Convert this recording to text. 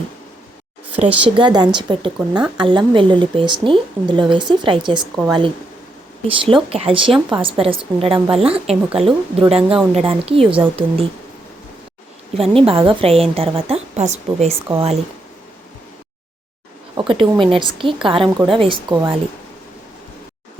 ఫ్రెష్గా దంచి పెట్టుకున్న అల్లం వెల్లుల్లి పేస్ట్ని ఇందులో వేసి ఫ్రై చేసుకోవాలి. ఫిష్లో కాల్షియం, ఫాస్ఫరస్ ఉండడం వల్ల ఎముకలు దృఢంగా ఉండడానికి యూజ్ అవుతుంది. ఇవన్నీ బాగా ఫ్రై అయిన తర్వాత పసుపు వేసుకోవాలి. ఒక 2 మినిట్స్కి కారం కూడా వేసుకోవాలి.